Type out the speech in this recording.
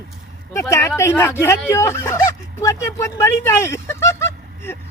તો ચાટઈ ના ઘેર ગયો, પોતે પોત બળી જાય.